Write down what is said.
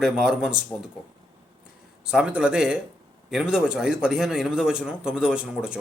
మారు మనసు పొందుకో. సామెతలు అదే 8వ వచనం, 5:15, 8వ వచనం, 9వ వచనం కూడా.